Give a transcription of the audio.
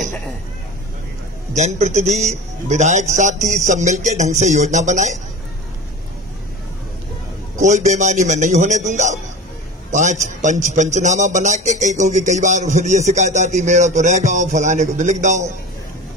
जनप्रतिनिधि, विधायक साथी सब मिलकर ढंग से योजना बनाए। कोई बेईमानी मैं नहीं होने दूंगा। 5 पंचनामा बना के कई कहूँ कि कई बार फिर ये शिकायत आती मेरा तो रह गया, फलाने को तो लिख दो।